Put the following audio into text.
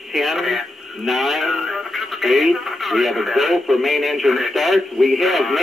10, 9, 8. We have a go for main engine start. We have